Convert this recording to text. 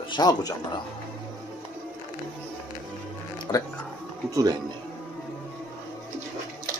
シャーコちゃんかな。あれ映れへんね。